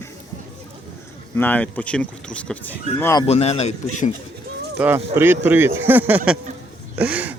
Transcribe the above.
На відпочинку в Трускавці. Ну або не на відпочинку. Та, привіт, привіт.